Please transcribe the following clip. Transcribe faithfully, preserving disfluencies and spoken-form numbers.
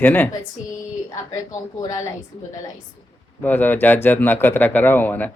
છે ને. પછી આપણે કંકોરા લાવીશું, બધા લાવીશું. બસ, હવે જાત જાતના અખતરા કરાવો મને.